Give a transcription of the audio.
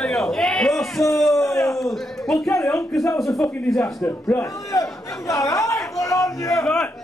Russell! We'll carry on, because that was a fucking disaster. Right. Right, we're on you! Right.